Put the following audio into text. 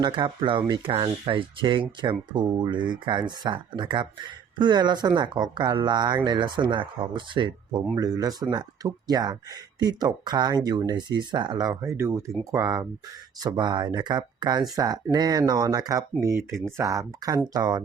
นะครับเรามีการไป change แชมพูหรือการสระนะครับ เพื่อลักษณะของการล้างในลักษณะของเศษผมหรือลักษณะทุกอย่างที่ตกค้างอยู่ในศีรษะเราให้ดูถึงความสบายนะครับ การสระแน่นอนนะครับมีถึง 3 ขั้นตอน